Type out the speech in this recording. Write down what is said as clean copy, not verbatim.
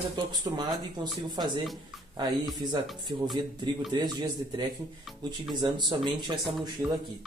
Eu estou acostumado e consigo fazer aí, fiz a Ferrovia do Trigo 3 dias de trekking utilizando somente essa mochila aqui.